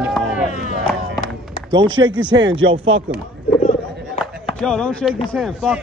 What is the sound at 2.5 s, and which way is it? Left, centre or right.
Speech, right.